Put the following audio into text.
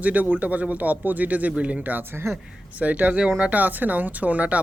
অপোজিটে, উল্টো পাশে বলতে অপোজিটে যে বিল্ডিংটা আছে, হ্যাঁ, সেইটার যে ওনাটা আছে, নাম হচ্ছে ওনাটা।